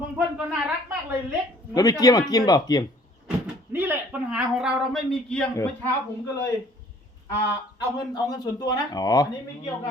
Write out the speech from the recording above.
ของเพื่อนก็น่ารักมากเลยเล็ก แล้วมีเกียมอ่ะเกียมเปล่าเกียม นี่แหละปัญหาของเราเราไม่มีเกียง เออ เมื่อเช้าผมก็เลยเอาเงินส่วนตัวนะ อ๋อ อันนี้ไม่เกี่ยวกับ